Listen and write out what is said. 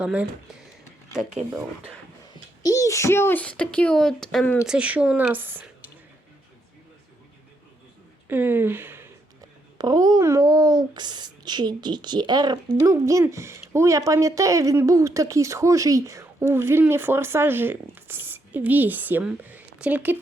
Такий би от. І ще ось такий от, це що у нас? Promox чи GTR. Ну, він, я пам'ятаю, він був такий схожий у фільмі "Форсаж 8". Тільки.